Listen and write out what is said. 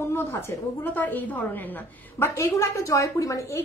অন্য ধাঁচের, ওগুলো তো আর এই ধরনের না, বাট এগুলো একটা জয়পুরি, মানে এই।